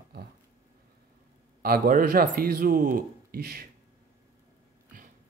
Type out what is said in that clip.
Agora eu já fiz o... Ixi.